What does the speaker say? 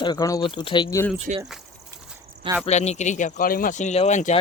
ઘણું બધું થઈ ગયેલું છે. આપણે નીકળી ગયા કળી મશીન લેવાની.